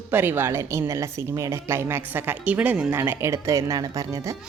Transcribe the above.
തുപ്പറിവാളൻ എന്നുള്ള സിനിമയുടെ ക്ലൈമാക്സൊക്കെ ഇവിടെ നിന്നാണ് എടുത്തതെന്നാണ് പറഞ്ഞത്.